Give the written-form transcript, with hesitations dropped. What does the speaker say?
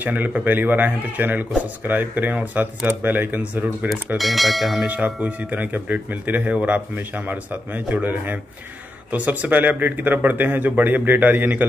Channel पर पहली बार आए हैं तो चैनल को सब्सक्राइब करें और साथ ही साथ बेल आइकन ज़रूर प्रेस कर दें ताकि हमेशा आपको इसी तरह की अपडेट मिलती रहे और आप हमेशा हमारे साथ में जुड़े रहें। तो सबसे पहले अपडेट की तरफ बढ़ते हैं। जो बड़ी अपडेट आ रही है निकल।